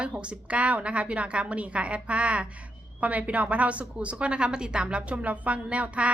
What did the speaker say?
2569 นะคะ พี่น้องคะ มื้อนี้ค่ะ แอดพาพ่อแม่พี่น้องบ้านเฮาสุผู้สุคนนะคะ มาติดตามรับชมรับฟังแนวทา